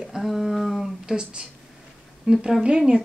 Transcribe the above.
То есть направление.